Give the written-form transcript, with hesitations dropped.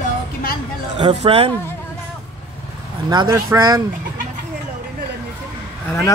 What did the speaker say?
Her friend, another friend, and another.